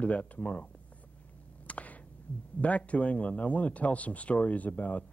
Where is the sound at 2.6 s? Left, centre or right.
Left.